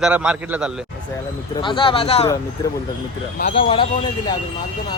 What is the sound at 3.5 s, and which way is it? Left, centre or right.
Speech, centre.